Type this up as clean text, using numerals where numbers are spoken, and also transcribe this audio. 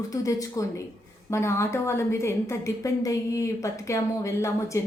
గుర్తు తెచ్చుకోండి, మన ఆటో వాళ్ళ మీద ఎంత డిపెండ్ అయ్యి బతికామో వెళ్ళామో.